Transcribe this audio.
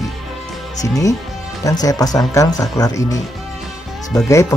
sini dan saya pasangkan saklar ini sebagai.